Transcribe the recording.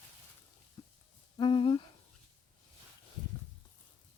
อืม